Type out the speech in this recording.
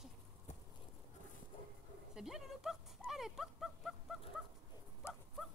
C'est bien, Loulou, porte. Allez, porte, porte, porte, porte, porte, porte, porte.